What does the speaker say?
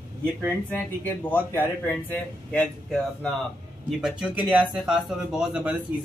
ये प्रिंट्स हैं, ठीक है, बहुत प्यारे प्रिंट्स हैं। अपना ये बच्चों के लिहाज से खास तौर पे बहुत ज़बरदस्त चीज़।